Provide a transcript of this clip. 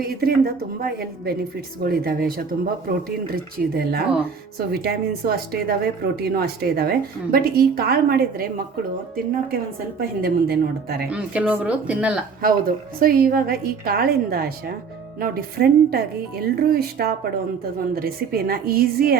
ಇದರಿಂದ ತುಂಬ ಹೆಲ್ತ್ ಬೆನಿಫಿಟ್ಸ್ಗಳಿದ್ದಾವೆ ಆಶಾ. ತುಂಬ ಪ್ರೋಟೀನ್ ರಿಚ್ ಇದೆಲ್ಲ. ಸೊ ವಿಟಮಿನ್ಸು ಅಷ್ಟೇ ಇದಾವೆ, ಪ್ರೋಟೀನು ಅಷ್ಟೇ ಇದಾವೆ. ಬಟ್ ಈ ಕಾಳು ಮಾಡಿದ್ರೆ ಮಕ್ಕಳು ತಿನ್ನೋಕೆ ಒಂದು ಸ್ವಲ್ಪ ಹಿಂದೆ ಮುಂದೆ ನೋಡ್ತಾರೆ. ಕೆಲವೊಬ್ರು ತಿನ್ನಲ್ಲ. ಹೌದು. ಸೊ ಇವಾಗ ಈ ಕಾಳಿಂದ ಆಶಾ, ನಾವು ಡಿಫ್ರೆಂಟಾಗಿ ಎಲ್ಲರೂ ಇಷ್ಟಪಡುವಂಥದ್ದು ಒಂದು ರೆಸಿಪಿನ ಈಸಿ.